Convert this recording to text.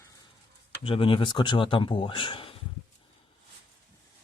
Żeby nie wyskoczyła tam półoś.